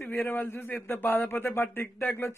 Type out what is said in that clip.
వేరే వాళ్ళు చూసి ఎంత బాధపడితే మా టిక్ టాక్ లో.